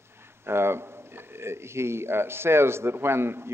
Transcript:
He says that when